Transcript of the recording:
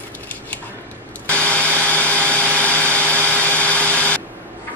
(no speech)